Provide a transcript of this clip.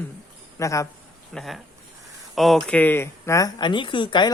นะครับนะฮะ โอเคนะ อันนี้คือไกด์